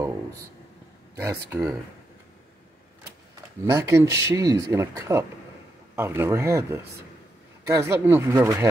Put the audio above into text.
That's good. Mac and cheese in a cup. I've never had this. Guys, let me know if you've ever had.